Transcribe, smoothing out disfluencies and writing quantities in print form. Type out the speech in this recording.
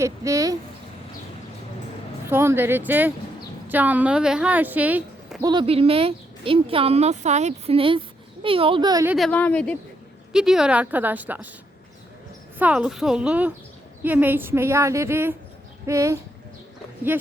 Hareketli, son derece canlı ve her şey bulabilme imkanına sahipsiniz. Ve yol böyle devam edip gidiyor arkadaşlar. Sağlı sollu yeme içme yerleri ve